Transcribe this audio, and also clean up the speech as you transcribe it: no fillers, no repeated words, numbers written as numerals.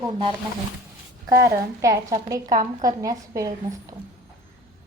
होणार नाही, कारण त्याच्याकडे काम करण्यास वेळ नसतो.